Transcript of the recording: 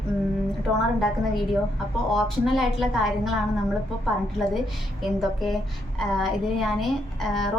Toner ഉണ്ടാക്കുന്ന video. അപ്പോൾ ഓപ്ഷണലായിട്ടുള്ള കാര്യങ്ങളാണ് നമ്മളിപ്പോൾ പറഞ്ഞിട്ടുള്ളത്. എന്തൊക്കെ ഇത് ഞാൻ.